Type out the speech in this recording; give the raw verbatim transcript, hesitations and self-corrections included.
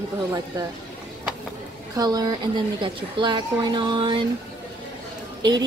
People who like the color, and then you got your black going on. eighty.